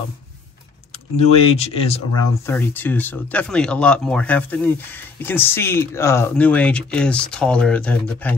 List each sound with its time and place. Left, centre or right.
1.1 s speech: centre
2.4 s speech: centre